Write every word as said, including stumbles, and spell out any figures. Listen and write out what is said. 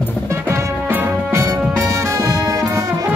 (no speech)